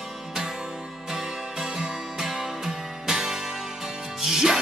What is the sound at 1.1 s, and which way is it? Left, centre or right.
Music, centre.